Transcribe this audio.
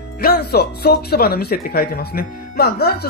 元祖ソーキそばの店って書いてますね。まあ元祖。